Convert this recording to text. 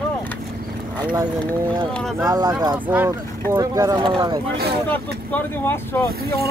আল্লাহ জানে না লাগা, বহুত বহুত গ্রামে লাগাইছে।